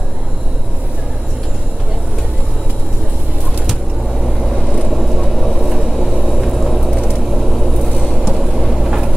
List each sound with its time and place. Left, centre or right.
4.6 s vehicle: centre
4.8 s vehicle: centre